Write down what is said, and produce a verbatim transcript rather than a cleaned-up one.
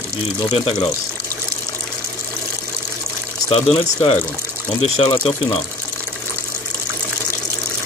De noventa graus. Está dando a descarga. Vamos deixar ela até o final.